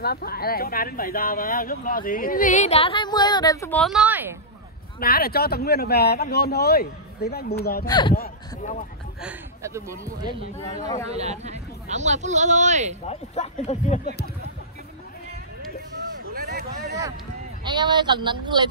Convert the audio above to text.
Bác phải này. Cho đá đến 7 giờ mà, gấp lo gì? Cái gì? Đá 20 rồi đến số 4 thôi. Đá để cho thằng Nguyên được về bắt gôn thôi. Tí anh bù giờ cho. Từ 4 đá 10 phút nữa thôi. Đấy. Anh em ơi, cẩn thận lấy.